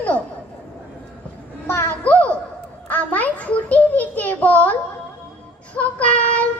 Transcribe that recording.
মাগো, আমায় ছুটি দিতে বল। সকাল।